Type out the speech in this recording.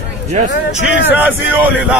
Yes. Jesus, the only light.